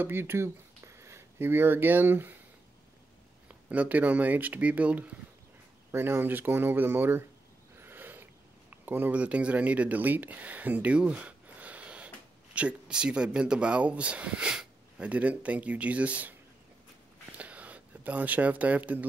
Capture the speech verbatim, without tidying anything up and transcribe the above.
Up, YouTube? Here we are again. An update on my H two B build. Right now I'm just going over the motor, going over the things that I need to delete and do. Check to see if I bent the valves. I didn't, thank you, Jesus. The balance shaft I have to delete.